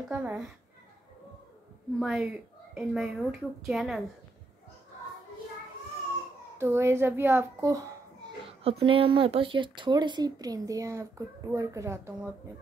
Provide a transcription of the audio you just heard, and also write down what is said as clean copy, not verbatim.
Welcome है in my YouTube channel. तो guys अभी आपको अपने हमारे पास ये थोड़े से ही परिंदे हैं, आपको टूर कराता हूँ अपने।